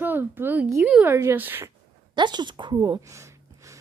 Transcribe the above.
Chose blue. You are just, that's just cruel.